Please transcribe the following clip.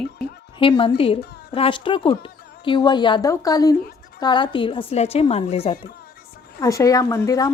हे मंदिर राष्ट्रकूट किंवा यादवकालीन काळातील असल्याचे मानले जाते. अशा या मंदिरा.